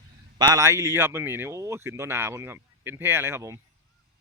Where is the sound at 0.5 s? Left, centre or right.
Centre.